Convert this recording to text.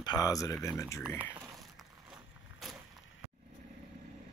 Positive imagery.